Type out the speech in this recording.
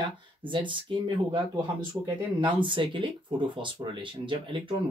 Z scheme में होगा तो हम इसको कहते हैं non cyclic photophosphorylation. जब इलेक्ट्रॉन